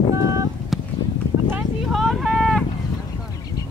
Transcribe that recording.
Mackenzie, hold her.